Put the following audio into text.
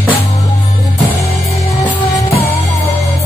(no speech)